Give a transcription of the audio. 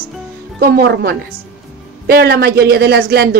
como hormonas. Pero la mayoría de las glándulas